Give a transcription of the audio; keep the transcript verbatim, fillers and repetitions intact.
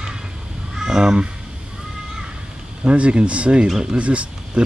Um, as you can see, like, there's just the